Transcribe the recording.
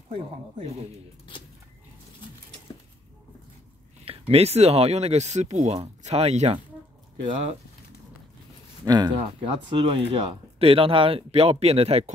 会黄会黄。没事哈，用那个湿布啊擦一下，给它，这样给它滋润一下。对，让它不要变得太快。